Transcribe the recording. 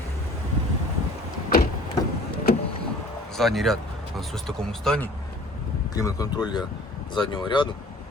Задній ряд у нас ось в такому стані. Клімат-контроль для заднього ряду.